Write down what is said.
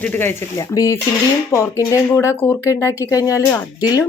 ഇട്ടിട്ട് കഴിച്ചിട്ടില്ല. ബീഫിന്റെയും പോർക്കിന്റെയും കൂടെ കൂർക്ക ഉണ്ടാക്കി കഴിഞ്ഞാൽ അതിലും.